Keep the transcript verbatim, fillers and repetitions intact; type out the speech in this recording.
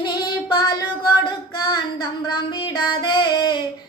പാലു കൊടുക്കാൻ തമ്പ്രാൻ വിടാതെ.